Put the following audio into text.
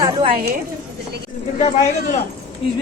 चालू आहे. काय पाहिजे का तुला?